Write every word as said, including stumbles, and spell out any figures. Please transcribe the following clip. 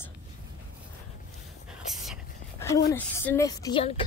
I want to sniff the.